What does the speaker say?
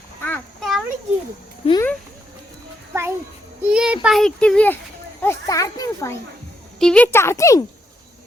હા, તે આવડી ગયું. પાઈ એ પાઈ ટીવી ચાર્જિંગ પાઈ. TV charging.